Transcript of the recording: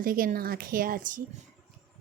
থেকে না খেয়ে আছি।